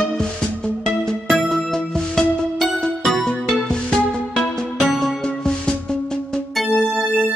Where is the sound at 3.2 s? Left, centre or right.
Centre.